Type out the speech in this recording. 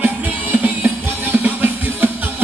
แบบนี้ ว่าจะพาไปกินส้มตำ